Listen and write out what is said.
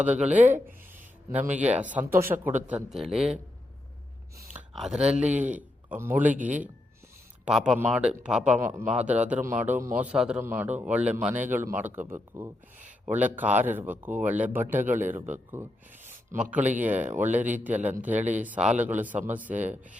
ಆಶೀರ್ವಾದಗಳೇ ನಮಗೆ ಸಂತೋಷ ಕೊಡುತ್ತಂತೇಳಿ ಅದರಲ್ಲಿ ಮುಳುಗಿ ಪಾಪ ಮಾಡಿ, ಪಾಪ ಆದರೂ ಮಾಡು, ಮೋಸ ಆದರೂ ಮಾಡು, ಒಳ್ಳೆ ಮನೆಗಳು ಮಾಡ್ಕೋಬೇಕು, ಒಳ್ಳೆ ಕಾರ್ ಇರಬೇಕು, ಒಳ್ಳೆ ಬಟ್ಟೆಗಳಿರಬೇಕು, ಮಕ್ಕಳಿಗೆ ಒಳ್ಳೆ ರೀತಿಯಲ್ಲಿ ಅಂಥೇಳಿ ಸಾಲಗಳ ಸಮಸ್ಯೆ.